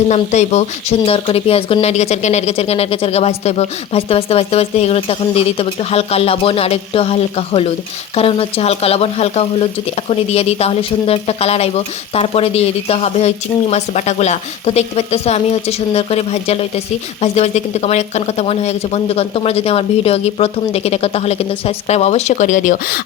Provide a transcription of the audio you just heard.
নামতে হইব। সুন্দর করে পেঁয়াজ নাড়িয়ে চারগা নাড়িয়ে চারগা নাড়িয়ে চারগা ভাজতে হইব। ভাজতে ভাজতে ভাজতে ভাজতে এগুলো তখন দিয়ে দিতে হবে একটু হালকা লবণ আর একটু হালকা হলুদ। কারণ হচ্ছে হালকা লবণ হালকা হলুদ যদি এখনই দিয়ে দিই তাহলে সুন্দর একটা কালার আইব। তারপরে দিয়ে দিতে হবে ওই চিংড়ি মাছ বাটাগুলা। তো দেখতে পাইতেছো আমি হচ্ছে সুন্দর করে ভাজা লইতেছি। ভাজতে ভাজতে কিন্তু আমার একখান কথা মনে হয়ে গেছে বন্ধুগণ, তোমরা যদি আমার ভিডিও গিয়ে প্রথম দেখে দেখো তাহলে কিন্তু সাবস্ক্রাইব অবশ্যই করে দিও।